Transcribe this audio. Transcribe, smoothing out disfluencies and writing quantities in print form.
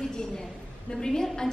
Например,